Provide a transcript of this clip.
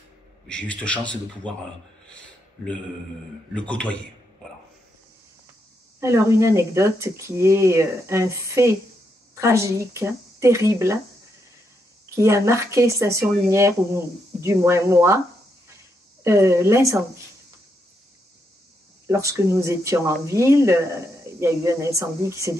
J'ai eu cette chance de pouvoir le côtoyer. Voilà. Alors une anecdote qui est un fait tragique, terrible, qui a marqué Station Lumière, ou du moins moi, l'incendie. Lorsque nous étions en ville, il y a eu un incendie qui s'est